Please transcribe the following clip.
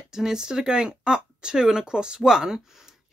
And instead of going up 2 and across 1,